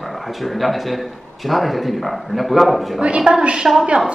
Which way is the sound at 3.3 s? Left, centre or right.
Right.